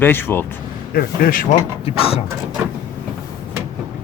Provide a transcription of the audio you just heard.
5 volt. Evet, 5 volt dip.